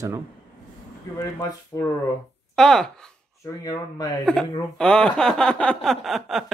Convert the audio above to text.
Thank you very much for showing around my living room.